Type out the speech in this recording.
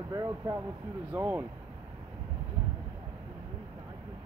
The barrel travels through the zone.